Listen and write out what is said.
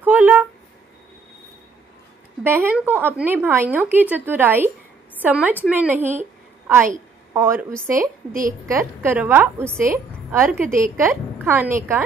खोला। बहन को अपने भाइयों की चतुराई समझ में नहीं आई और उसे देखकर करवा उसे अर्घ देकर खाने का।